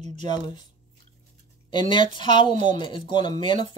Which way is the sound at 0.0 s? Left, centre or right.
Right.